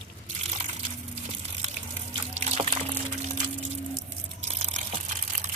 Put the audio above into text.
(no speech)